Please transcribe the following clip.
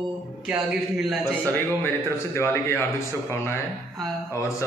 क्या गिफ्ट मिलना चाहिए? सभी को मेरी तरफ से दिवाली की हार्दिक शुभकामनाएं। हाँ। और सब।